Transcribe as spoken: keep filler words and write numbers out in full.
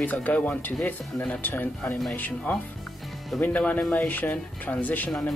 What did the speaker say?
Is I go on to this and then I turn animation off. The window animation, transition animation.